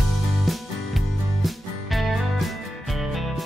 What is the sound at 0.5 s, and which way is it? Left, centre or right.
Music, centre.